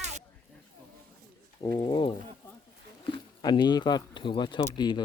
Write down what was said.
โอ้ อันนี้ก็ถือว่าโชคดีเลย